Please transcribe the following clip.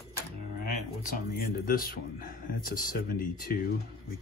All right, what's on the end of this one? That's a 72. We